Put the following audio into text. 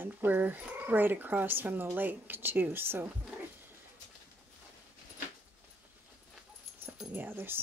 And we're right across from the lake too, so yeah, there's